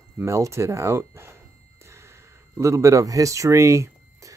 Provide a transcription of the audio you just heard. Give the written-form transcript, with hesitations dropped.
Melted out. A little bit of history.